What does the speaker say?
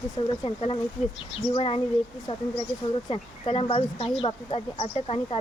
संरक्षण. कलम 21, जीवन आणि वैयक्तिक स्वातंत्र्याचे संरक्षण. कलम 22, काही बाबतीत अटक आणि.